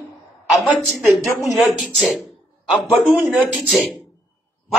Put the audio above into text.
Amakye Dede mu nyinaa tu kyɛ. Ampadu mu nyinaa tu kyɛ.